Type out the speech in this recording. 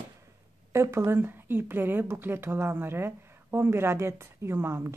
Apple'ın ipleri, buklet olanları, 11 adet yumağım.